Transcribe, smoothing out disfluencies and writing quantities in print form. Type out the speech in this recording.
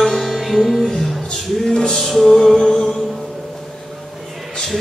不要去说。